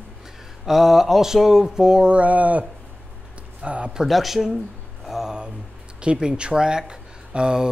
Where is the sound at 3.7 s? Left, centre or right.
Right.